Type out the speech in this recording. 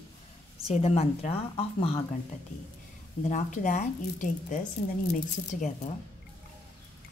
Say the mantra of Mahaganpati. And then after that, you take this and then you mix it together.